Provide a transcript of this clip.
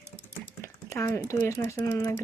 Tam, tu jest następna.